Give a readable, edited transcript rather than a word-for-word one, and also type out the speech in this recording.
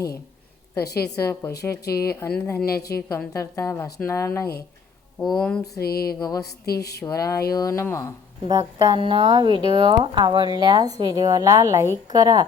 तसेच पैशाची, अन्नधान्याची कमतरता भासणार नाही. ओम श्री गवस्तीश्वराय नमः. भक्तांनो, व्हिडिओ आवडल्यास व्हिडिओला लाईक करा.